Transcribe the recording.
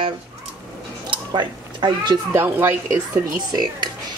I just don't like is to be sick.